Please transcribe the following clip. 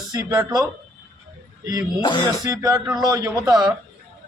ఎస్సీపేటలో ఈ 3 ఎస్సీపేటల్లో యువత.